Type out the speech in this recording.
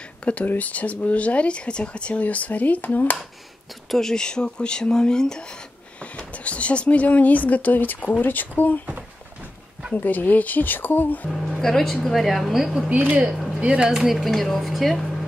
Которую сейчас буду жарить, хотя хотела ее сварить, но тут тоже еще куча моментов. Так что сейчас мы идем вниз готовить курочку, гречечку. Короче говоря, мы купили две разные панировки.